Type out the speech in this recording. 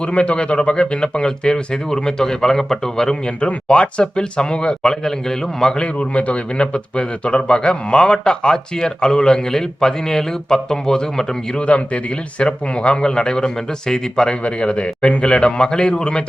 உரிமை தொகை தொடர்பாக விண்ணப்பங்கள் தேர்வு செய்து உரிமை தொகை வழங்கப்பட்டு வரும் என்றும் வாட்ஸ்அப்பில் சமூக வலைதளங்களிலும் மகளிர் உரிமை தொகை விண்ணப்பிப்பது தொடர்பாக மாவட்ட ஆட்சியர் அலுவலகங்களில் 17, 19 மற்றும் 20ஆம் தேதிகளில் சிறப்பு முகாம்கள் நடைபெறும் என்று செய்தி பரவி வருகிறது. பெண்களிடம் மகளிர் உரிமை